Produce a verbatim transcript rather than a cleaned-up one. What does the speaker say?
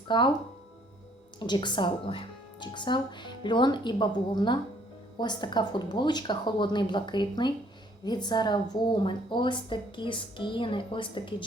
Jigsaw, ой, Jigsaw, льон і бавовна. Ось така футболочка, холодний блакитний від Zara Woman. Ось такі скіни, ось такі.